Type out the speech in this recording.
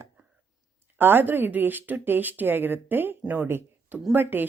ಆದರೂ ಇದು ಎಷ್ಟು ಟೇಸ್ಟಿಯಾಗಿರುತ್ತೆ ನೋಡಿ, ತುಂಬ ಟೇಸ್ಟಿ.